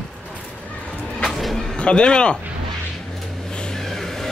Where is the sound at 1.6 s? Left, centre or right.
Left.